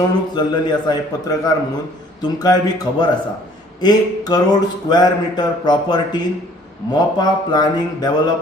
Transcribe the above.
फसवणूक चल्लेली आसा हे पत्रकार म्हणून तुमकांय बी खबर आसा. 1 करोड स्क्वेअर मिटर प्रॉपर्टीन मोपा प्लानिंग.